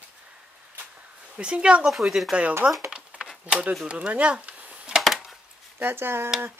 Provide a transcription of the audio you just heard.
신기한 거 보여드릴까요, 여러분? 이거를 누르면요. 짜잔.